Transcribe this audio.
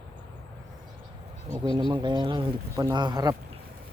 Okay naman, kaya lang hindi ko pa nahaharap.